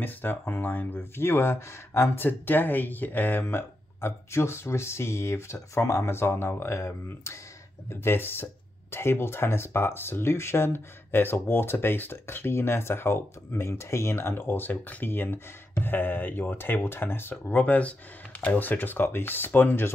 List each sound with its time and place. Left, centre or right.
0.0 s speech: left
2.2 s speech: left
6.0 s speech: left